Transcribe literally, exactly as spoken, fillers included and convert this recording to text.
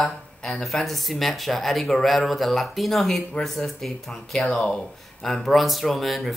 And the fantasy match, uh, Eddie Guerrero, the Latino Heat versus the Tranquilo. And Braun Strowman.